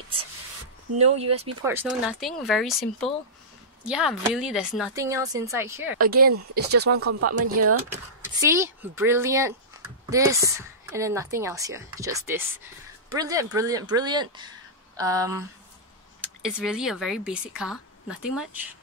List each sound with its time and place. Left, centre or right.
0.9 s speech: centre
1.6 s a woman's voice: centre
5.9 s speech: right
6.9 s speech: right
8.4 s speech: centre